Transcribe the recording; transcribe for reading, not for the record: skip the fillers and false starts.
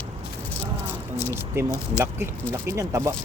Pang steam oh. Ang laki niyan, taba.